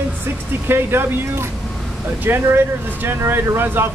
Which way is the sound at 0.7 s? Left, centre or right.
Right.